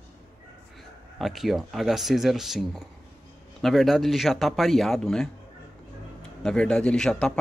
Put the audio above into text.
Aqui, ó, HC05. Na verdade ele já tá pareado, né? Na verdade ele já tá